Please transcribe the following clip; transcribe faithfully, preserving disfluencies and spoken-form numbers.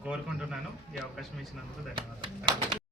కోరుకుంటున్నాను. ఈ అవకాశం ఇచ్చినందుకు ధన్యవాదాలు.